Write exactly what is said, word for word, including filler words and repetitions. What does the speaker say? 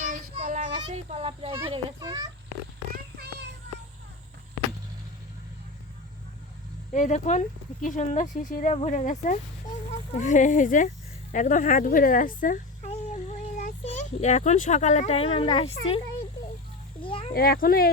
কলা গাছে কলা প্রায় ধরে গেছে। এই দেখুন কি সুন্দর শিশিরে ভরে গেছে, এই যে একদম হাত ভরে যাচ্ছে। এখন সকালের টাইম আমরা আসছি, এখনো।